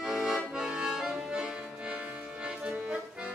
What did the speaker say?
(no speech)